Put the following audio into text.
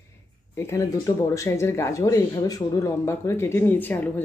এখানে দুটো বড় সাইজের গাজর এইভাবে সরু লম্বা করে কেটে নিয়েছি আলু ভাজা।